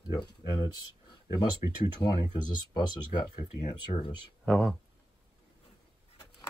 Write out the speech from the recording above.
Yep, and it must be 220 because this bus has got 50 amp service. Oh, wow.